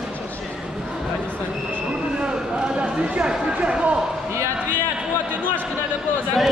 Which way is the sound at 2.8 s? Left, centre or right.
Right.